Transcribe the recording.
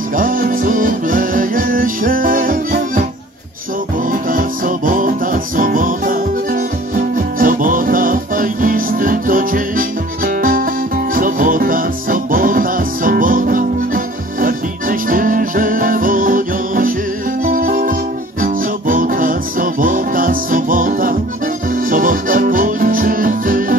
Z garców leje się. Sobota, sobota, sobota, sobota, fajnisty to dzień. Sobota, sobota, sobota, karpiny świeże wonią się. Sobota, sobota, sobota, sobota kończy.